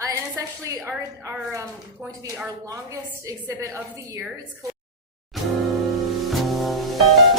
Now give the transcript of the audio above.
And it's actually going to be our longest exhibit of the year. It's